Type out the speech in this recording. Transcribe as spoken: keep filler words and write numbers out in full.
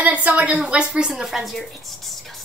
And then someone just whispers in the friend's ear, it's disgusting.